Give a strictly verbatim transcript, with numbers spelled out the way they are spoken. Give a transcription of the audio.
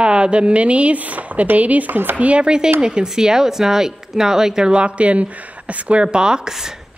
Uh, the minis, the babies can see everything. They can see out. It's not like, not like they're locked in a square box.